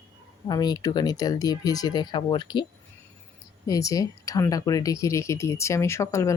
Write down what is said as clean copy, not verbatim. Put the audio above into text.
আমি একটুখানি তেল দিয়ে ভেজে দেখাবো আর কি। এই যে ঠান্ডা করে ডেকে রেখে দিয়েছি আমি সকালবেলা।